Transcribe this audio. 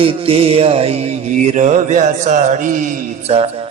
ते आई हिरव्या साडीचा.